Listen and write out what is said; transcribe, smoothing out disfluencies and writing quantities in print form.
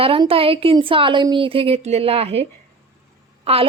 साधारणतः 1 इंच आलं मी इथे घेतलेलं आहे. आलं.